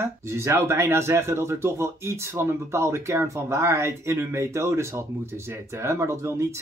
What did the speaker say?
Dus je zou bijna zeggen dat er toch wel iets van een bepaalde kern van waarheid in hun methodes had moeten zitten. Maar dat wil niet